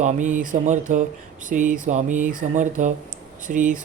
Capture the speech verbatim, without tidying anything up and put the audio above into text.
Swami Samarth, Shri Swami Samarth, Shri.